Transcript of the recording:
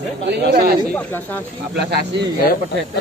Liu 14 sasi. 14 sasi karo pedete.